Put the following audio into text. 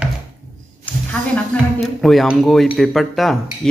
খাবেন আপনারা কেউ? ওই আমগো ওই পেপারটা।